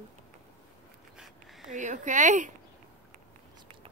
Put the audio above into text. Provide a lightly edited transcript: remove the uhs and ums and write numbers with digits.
Are you okay?